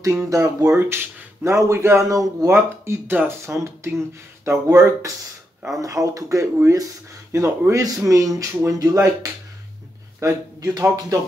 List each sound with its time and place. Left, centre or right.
0.0 s speech: right
0.7 s speech: right
2.0 s speech: right
2.5 s speech: right
5.8 s speech: right
8.8 s speech: right
10.6 s speech: right